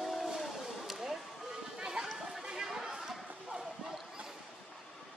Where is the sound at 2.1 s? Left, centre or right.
Centre.